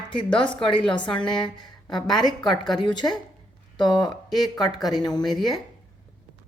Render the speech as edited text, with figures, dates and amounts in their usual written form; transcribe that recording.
8થી 10 કળી લસણને બારીક કટ કર્યું છે, તો એ કટ કરીને ઉમેરીએ.